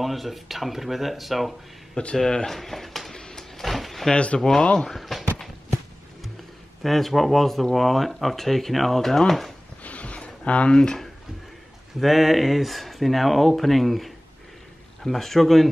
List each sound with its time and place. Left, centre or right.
0.0 s speech: centre
2.1 s speech: centre
3.2 s a sound: centre
4.1 s speech: left
4.4 s speech: centre
6.8 s speech: centre
9.8 s a sound: left
10.7 s speech: left
12.0 s speech: centre